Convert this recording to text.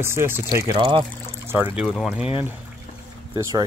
Assist to take it off. It's hard to do with one hand. This right